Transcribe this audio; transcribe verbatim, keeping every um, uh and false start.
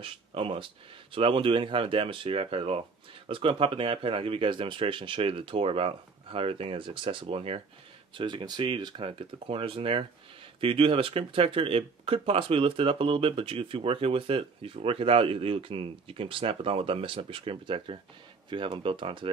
Almost. So that won't do any kind of damage to your iPad at all. Let's go ahead and pop in the iPad and I'll give you guys a demonstration and show you the tour about how everything is accessible in here. So as you can see, you just kind of get the corners in there. If you do have a screen protector, it could possibly lift it up a little bit, but you, if you work it with it, if you work it out, you, you can you can snap it on without messing up your screen protector if you have them built onto there.